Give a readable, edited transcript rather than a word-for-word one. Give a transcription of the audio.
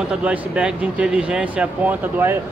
Ponta do iceberg de inteligência, a ponta do